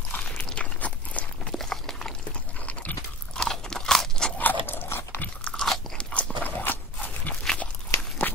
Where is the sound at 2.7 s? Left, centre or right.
Left.